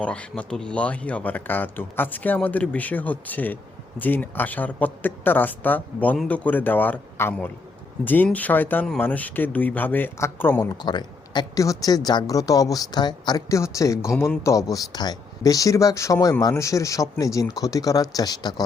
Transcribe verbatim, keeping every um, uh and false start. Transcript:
রহমতুল্লাহি আবরকাত। আজকে আমাদের বিষয় হচ্ছে জিন আসার প্রত্যেকটা রাস্তা বন্ধ করে দেওয়ার আমল। জিন শয়তান মানুষকে দুইভাবে আক্রমণ করে, একটি হচ্ছে জাগ্রত অবস্থায়, আরেকটি হচ্ছে ঘুমন্ত অবস্থায়। বেশিরভাগ সময় মানুষের স্বপ্নে জিন ক্ষতি করার চেষ্টা করে।